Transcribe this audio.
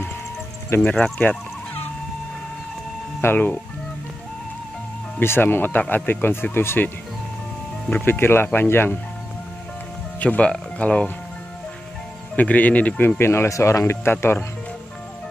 Demi rakyat, lalu bisa mengotak-atik konstitusi. Berpikirlah panjang. Coba kalau negeri ini dipimpin oleh seorang diktator.